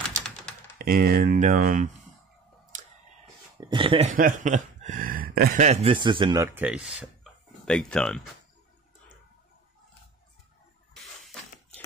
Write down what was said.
And this is a nutcase. Big time.